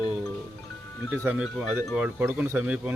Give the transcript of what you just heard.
ఇంటి సమీపం, అదే వాళ్ళు పడుకున్న సమీపంలో.